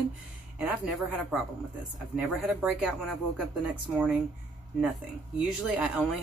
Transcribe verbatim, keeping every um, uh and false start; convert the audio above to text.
And I've never had a problem with this. I've never had a breakout when I woke up the next morning. Nothing. Usually I only